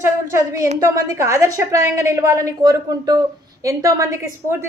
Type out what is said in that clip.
చదువులు చదివి ఎంతో మందికి ఆదర్శప్రాయంగా నిలవాలని కోరుకుంటూ, ఎంతో మందికి స్ఫూర్తి.